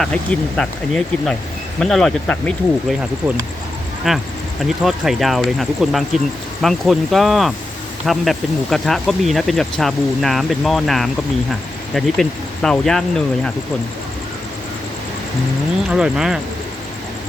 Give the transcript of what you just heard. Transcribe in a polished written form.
ตักให้กินตักอันนี้ให้กินหน่อย มันอร่อยจนตักไม่ถูกเลยค่ะทุกคน อ่ะอันนี้ทอดไข่ดาวเลยค่ะทุกคนบางคนก็ทำแบบเป็นหมูกระทะก็มีนะเป็นแบบชาบูน้ำเป็นหม้อน้ำก็มีค่ะแต่นี้เป็นเตาย่างเนยค่ะทุกคน อร่อยมาก